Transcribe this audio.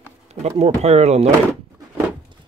A bit more power at him now.